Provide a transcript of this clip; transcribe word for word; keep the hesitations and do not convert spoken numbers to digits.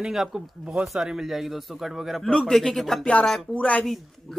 आपको बहुत सारी मिल जाएगी दोस्तों, कट वगैरह लुक देखिए कितना प्यारा है, पूरा हैवी।